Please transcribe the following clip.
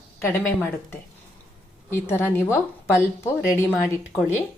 ಕಡಿಮೆ ಮಾಡುತ್ತೆ. ಈ ಥರ ನೀವು ಪಲ್ಪು ರೆಡಿ ಮಾಡಿಟ್ಕೊಳ್ಳಿ.